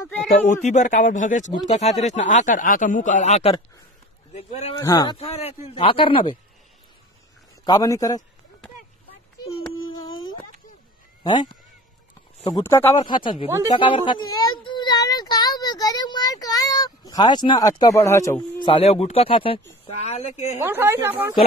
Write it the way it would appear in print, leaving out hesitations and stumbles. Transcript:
तो ओती बर काबर भगेच, गुटखा खाते रहे ना, आ कर, आ कर, मुंह कर, आ कर। हाँ, आ कर ना बे। काबर नहीं करे? हैं? तो गुटखा काबर खाथस बे? गुटखा काबर खाथस? एक दू दाना खाओ बे, घरे मार खाओ। खाएस ना, अतका बड़ा चौ। साले वो गुटखा खाथस। साले के कौन खाइस, कौन?